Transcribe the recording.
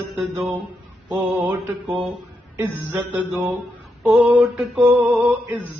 दो, वोट को इज्जत दो, वोट को इज्जत।